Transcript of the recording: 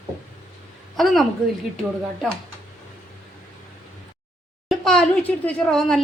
അത് നമുക്ക് ഇതിലേക്ക് ഇട്ട് കൊടുക്കാം കേട്ടോ. പാൽ ഒഴിച്ചെടുത്ത് വെച്ച റവ നല്ല